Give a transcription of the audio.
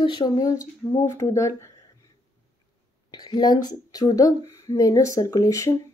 Stomules move to the lungs through the venous circulation.